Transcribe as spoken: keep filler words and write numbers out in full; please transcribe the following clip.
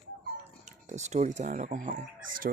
তো স্টোরি তো এরকম হয়। স্টোরি।